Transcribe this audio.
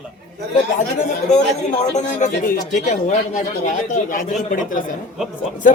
Sir, ರಾಜೀನಾಮೆ ಕೊಡೋವರೆಗೂ ನಿಮ್ಮ ಹೋರಾಟನ ಹೆಂಗ? ಇದು ಇಷ್ಟಕ್ಕೆ ಹೋರಾಟ ಮಾಡ್ತಾರ ಅಥವಾ ರಾಜೀನಾಮೆ ಪಡಿತಾರ ಸರ್? ಸರ್.